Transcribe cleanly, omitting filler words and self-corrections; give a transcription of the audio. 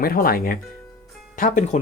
ไม่เท่าไหร่ไง ถ้าเป็นคน